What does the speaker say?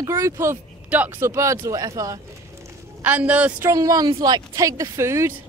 A group of ducks or birds or whatever, and the strong ones like take the food.